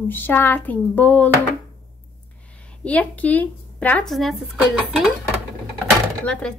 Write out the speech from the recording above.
Chá, tem bolo. E aqui, pratos, né? Essas coisas assim. Lá atrás.